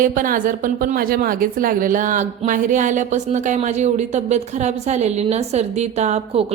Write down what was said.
पण आजारपण पण माझ्या मागेच लागलेला. माहेरी आल्यापासून काय माझी एवढी तब्येत खराब झालेली ना, सर्दी, ताप, खोकला.